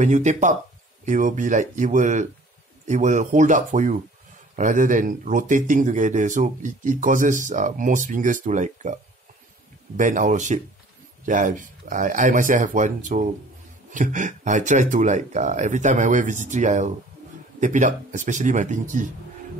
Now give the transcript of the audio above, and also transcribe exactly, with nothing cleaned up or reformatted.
When you tape up, it will be like it will it will hold up for you rather than rotating together. So it, it causes uh, most fingers to like uh, bend out of shape. Yeah, I've, I, I myself have one, so I try to like uh, every time I wear V G three, I'll tape it up, especially my pinky.